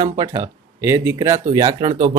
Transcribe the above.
પઠ, હે દીકરા, તું વ્યાકરણ તો.